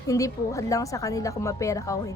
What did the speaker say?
Hindi po hadlang sa kanila kung mapera ka o hindi.